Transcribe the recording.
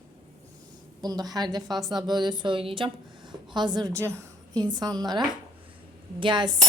Bunu da her defasında böyle söyleyeceğim. Hazırcı insanlara gelsin.